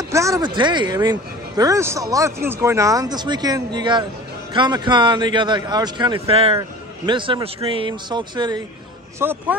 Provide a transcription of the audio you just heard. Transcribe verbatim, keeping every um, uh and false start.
Bad of a day. I mean, there is a lot of things going on this weekend. You got Comic-Con, you got the Orange County Fair, Midsummer Scream, Soak City. So the park.